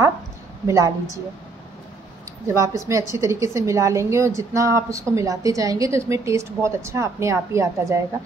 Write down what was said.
आप मिला लीजिए। जब आप इसमें अच्छी तरीके से मिला लेंगे और जितना आप इसको मिलाते जाएंगे तो इसमें टेस्ट बहुत अच्छा अपने आप ही आता जाएगा।